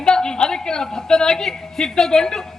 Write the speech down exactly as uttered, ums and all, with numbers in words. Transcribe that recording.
ಅದಕ್ಕೆ ನಾನು ಬದ್ಧನಾಗಿ ಸಿದ್ಧಗೊಂಡು.